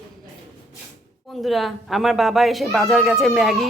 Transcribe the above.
বন্ধুরা, আমার বাবা এসে বাজার গেছে ম্যাগি।